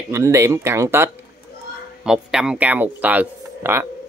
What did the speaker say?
Đỉnh điểm cận Tết 100k một tờ. Đó.